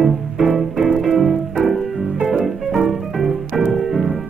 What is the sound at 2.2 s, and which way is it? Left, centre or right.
Music, right.